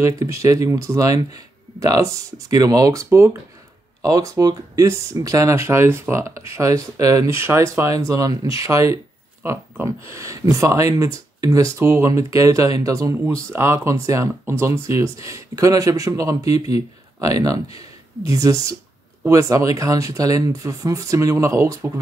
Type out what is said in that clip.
Direkte Bestätigung zu sein, dass es geht um Augsburg. Augsburg ist ein kleiner nicht Scheißverein, sondern ein Verein mit Investoren, mit Geld dahinter, so ein USA-Konzern und sonstiges. Ihr könnt euch ja bestimmt noch an Pepi erinnern. Dieses US-amerikanische Talent für 15 Millionen nach Augsburg.